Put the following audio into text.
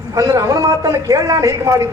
ಅಂದ್ರೆ ಅವನ ಮಾತನ್ನು ಕೇಳಿ ನಾನು ಹೀಗೆ ಮಾಡಿದ್ದು.